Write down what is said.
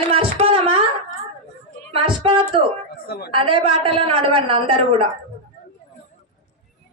మర్చిపోదామా? మర్చిపోవద్దు, అదే బాటలో నడవండి అందరూ కూడా.